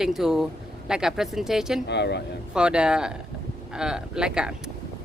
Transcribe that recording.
To like a presentation Oh, right, yeah. for the like a.